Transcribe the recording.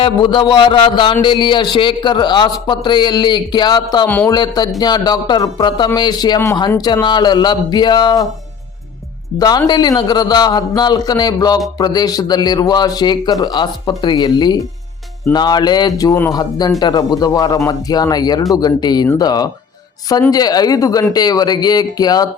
ಬುಧವಾರ ದಾಂಡೇಲಿಯ ಶೇಖರ್ ಆಸ್ಪತ್ರೆಯಲ್ಲಿ ಖ್ಯಾತ ಮೂಳೆ ತಜ್ಞ ಡಾಕ್ಟರ್ ಪ್ರಥಮೇಶ್ ಎಂ ಹಂಚನಾಳ್ ಲಭ್ಯ. ದಾಂಡೇಲಿ ನಗರದ 14ನೇ ಬ್ಲಾಕ್ ಪ್ರದೇಶದಲ್ಲಿರುವ ಶೇಖರ್ ಆಸ್ಪತ್ರೆಯಲ್ಲಿ ನಾಳೆ ಜೂನ್ 18ರ ಬುಧವಾರ ಮಧ್ಯಾಹ್ನ 2 ಗಂಟೆಯಿಂದ ಸಂಜೆ 5 ಗಂಟೆಯವರೆಗೆ ಖ್ಯಾತ.